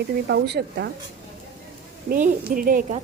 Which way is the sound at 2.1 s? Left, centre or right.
Right.